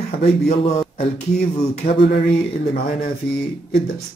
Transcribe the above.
حبايبي يلا ال key vocabulary اللي معانا في الدرس.